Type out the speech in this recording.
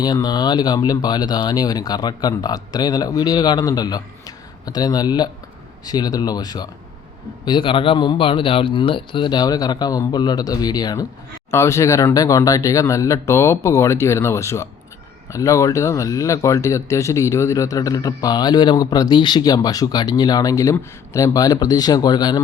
കഴിഞ്ഞാൽ 4 കമ്പിലും പാല് താനേ വരും, കറക്കണ്ട. അത്രയും നല്ല വീഡിയോയിൽ കാണുന്നുണ്ടല്ലോ, അത്രയും നല്ല ശീലത്തിലുള്ള പശുവാണ്. ഇത് കറക്കാൻ മുമ്പാണ്, രാവിലെ ഇന്ന് രാവിലെ കറക്കാൻ മുമ്പുള്ളിടത്ത വീഡിയോ ആണ്. ആവശ്യക്കാരുണ്ടെങ്കിൽ കോൺടാക്ട് ചെയ്യുക. നല്ല ടോപ്പ് ക്വാളിറ്റി വരുന്ന പശുവാണ്. നല്ല ക്വാളിറ്റി, നല്ല ക്വാളിറ്റി. അത്യാവശ്യം ഒരു 20-22 ലിറ്റർ പാല് വരെ നമുക്ക് പ്രതീക്ഷിക്കാം. പശു കടിഞ്ഞിലാണെങ്കിലും ഇത്രയും പാല് പ്രതീക്ഷിക്കാൻ. കാരണം.